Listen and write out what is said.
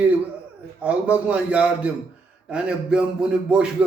Almakla yardım. Yani ben bunu boş ver.